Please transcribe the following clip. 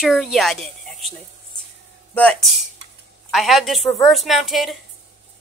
Sure, yeah, I did, actually. But I have this reverse mounted.